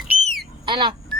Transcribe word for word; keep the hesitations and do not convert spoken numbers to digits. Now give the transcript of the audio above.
Ano?